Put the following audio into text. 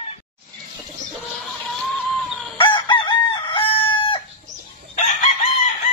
(no speech)